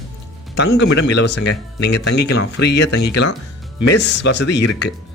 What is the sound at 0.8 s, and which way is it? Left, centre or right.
Speech, left.